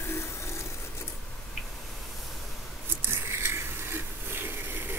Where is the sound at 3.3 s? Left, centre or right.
Right.